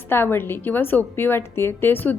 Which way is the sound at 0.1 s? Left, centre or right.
Left.